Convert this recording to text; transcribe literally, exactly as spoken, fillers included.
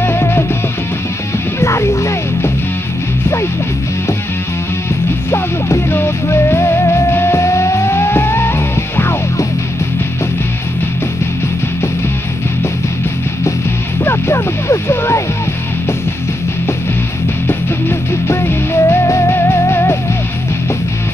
Bloody name, Satan, shall be no grave. Blood down the good late. The bringing it.